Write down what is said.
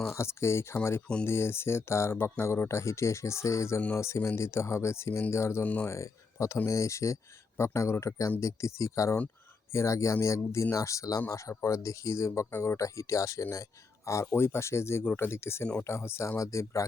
আজকে এই খামারি ফোন দিয়েছে, তার বকনা গরুটা হিটে এসেছে, এই জন্য সিমেন্ট দিতে হবে। সিমেন্ট দেওয়ার জন্য প্রথমে এসে বকনা গরুটাকে আমি দেখতেছি, কারণ এর আগে আমি একদিন আসছিলাম, আসার পরে দেখি যে বকনা গরুটা হিটে আসে নাই। আর ওই পাশে যে গরুটা দেখতেছেন ওটা হচ্ছে আমাদের।